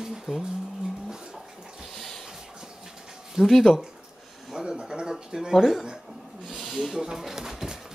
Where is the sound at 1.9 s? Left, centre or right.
Centre.